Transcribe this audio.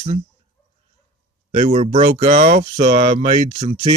They were broke off, so I made some